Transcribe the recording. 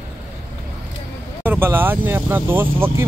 और बलाज ने अपना दोस्त वकी।